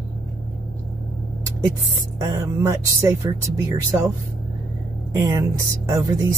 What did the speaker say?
It's much safer to be yourself. And over these